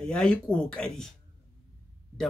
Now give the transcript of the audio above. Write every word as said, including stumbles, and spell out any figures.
Ya yi ƙoƙari da.